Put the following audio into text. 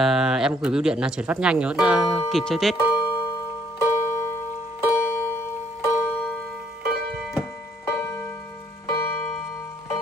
Em gửi bưu điện là chuyển phát nhanh nó kịp chơi Tết.